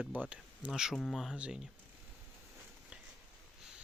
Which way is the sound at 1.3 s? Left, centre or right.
Right.